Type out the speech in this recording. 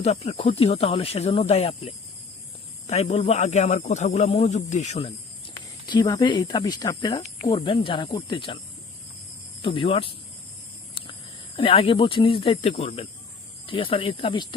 আপনার ক্ষতি হয় তাহলে সেজন্য দায়ী আপনি। তাই বলবো আগে আমার কথাগুলো মনোযোগ দিয়ে শুনেন, কিভাবে এই তাবিজটা আপনারা করবেন যারা করতে চান। তো ভিউয়ার্স, আমি আগে বলছি নিজ দায়িত্বে করবেন, ঠিক আছে। আর এই তাবিজটা